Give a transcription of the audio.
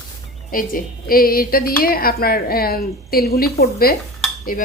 এই যে এটা দিয়ে আপনার তেলগুলি ফুটবে।